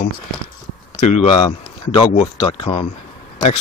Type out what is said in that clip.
Through dogwoof.com.